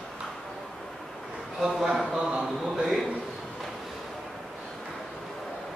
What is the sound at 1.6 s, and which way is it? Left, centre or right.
Mantra, centre.